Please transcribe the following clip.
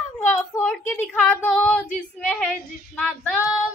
फोड़ के दिखा दो जिसमें है जितना दम।